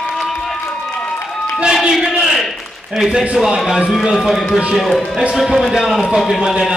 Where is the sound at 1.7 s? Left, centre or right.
Centre.